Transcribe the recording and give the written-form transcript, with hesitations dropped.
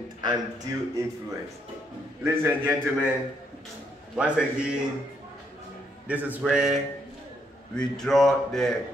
Undue influence. Ladies and gentlemen, once again, this is where we draw the